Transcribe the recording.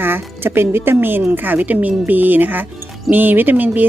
จะเป็นวิตามินค่ะ วิตามิน B นะคะ มีวิตามิน B